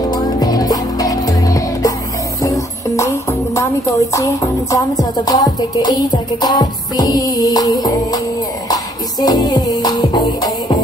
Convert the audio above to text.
You and me, 내 맘이 보이지? 한참을 쳐다봐 가까이 다가가. You see, you see.